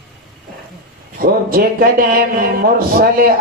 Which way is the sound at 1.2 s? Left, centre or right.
Right.